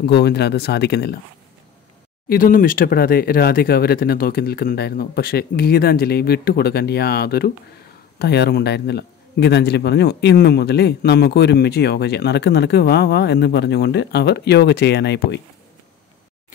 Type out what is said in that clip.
ഗോവിന്ദനത് സാധിക്കുന്നില്ല. ഇതൊന്നും ഇഷ്ടപ്പെടാതെ രാധിക അവരെ തന്നെ നോക്കി നിൽക്കുന്നുണ്ടായിരുന്നു. പക്ഷേ ഗീതാഞ്ജലി വിട്ടുകൊടുക്കാൻ യാതൊരു തയ്യാറുമുണ്ടായിരുന്നില്ല. ഗീതാഞ്ജലി പറഞ്ഞു, ഇന്നു മുതൽ നമുക്ക് ഒരുമിച്ച് യോഗ ചെയ്യാം, നടക്ക് നടക്ക് വാ വാ എന്ന് പറഞ്ഞുകൊണ്ട് അവർ യോഗ ചെയ്യാനായി പോയി.